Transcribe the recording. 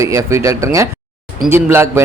FE டிராக்டருங்க. Engine black.